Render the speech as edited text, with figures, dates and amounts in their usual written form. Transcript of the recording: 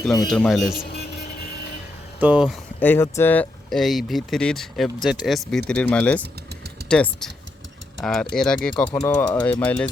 Kilometre mileage. তো এই হচ্ছে এই V3-র FZS V3-র mileage test. আর এর আগে কখনো মাইলেজ।